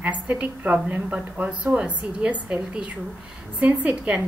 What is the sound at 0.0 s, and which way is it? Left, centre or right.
A woman's voice, centre.